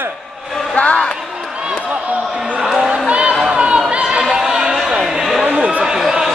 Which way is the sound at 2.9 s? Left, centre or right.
Right.